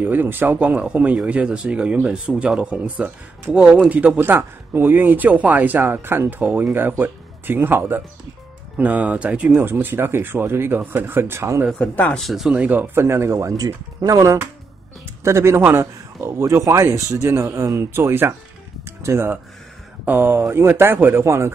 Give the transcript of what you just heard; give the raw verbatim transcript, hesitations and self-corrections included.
有一种消光了，后面有一些则是一个原本塑胶的红色，不过问题都不大。如果愿意旧化一下，看头应该会挺好的。那载具没有什么其他可以说，就是一个很很长的、很大尺寸的一个分量的一个玩具。那么呢，在这边的话呢，我就花一点时间呢，嗯，做一下这个，呃，因为待会的话呢。